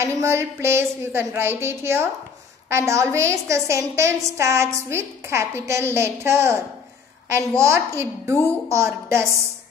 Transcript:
Animal, place, you can write it here. And always the sentence starts with capital letter. And what it do or does.